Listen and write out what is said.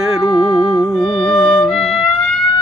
る。